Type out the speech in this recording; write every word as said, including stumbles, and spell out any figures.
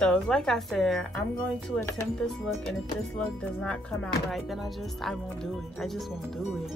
So like I said, I'm going to attempt this look, and if this look does not come out right, then I just, I won't do it. I just won't do it.